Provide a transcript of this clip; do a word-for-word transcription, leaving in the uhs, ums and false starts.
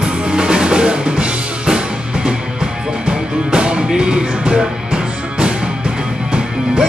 From on the wrong knees.